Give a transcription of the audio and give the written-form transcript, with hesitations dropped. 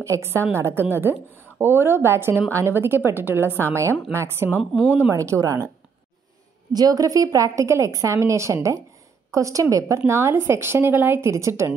Exam നടക്കുന്നത്. ഓരോ ബാച്ചിനും അനുവദിക്കപ്പെട്ടിട്ടുള്ള സമയം മാക്സിമം 3 മണിക്കൂറാണ്. ജിയോഗ്രഫി പ്രാക്ടിക്കൽ എക്സാമിനേഷന്റെ ക്വസ്റ്റ്യൻ പേപ്പർ 4 സെക്ഷനുകളായി തിരിച്ചിട്ടുണ്ട്.